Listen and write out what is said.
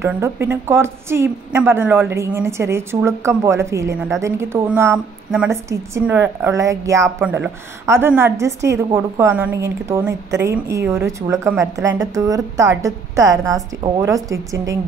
പിന്നെ കുറച്ച് ഈ ഞാൻ പറഞ്ഞല്ലോ ഓൾറെഡി ഇങ്ങനെ ചെറിയ ചുളുക്കം പോലെ ഫീൽ ചെയ്യുന്നുണ്ട്. അതെനിക്ക് തോന്നുന്നു ആ നമ്മുടെ സ്റ്റിച്ചിന്റെ ഉള്ള ഗ്യാപ്പ് ഉണ്ടല്ലോ, അതൊന്ന് അഡ്ജസ്റ്റ് ചെയ്ത് കൊടുക്കുകയാണെന്നുണ്ടെങ്കിൽ എനിക്ക് തോന്നുന്നു ഇത്രയും ഈ ഒരു ചുളുക്കം വരത്തില്ല. അതിന്റെ തീർത്ത് അടുത്തായിരുന്നു ആ ഓരോ സ്റ്റിച്ചിന്റെയും.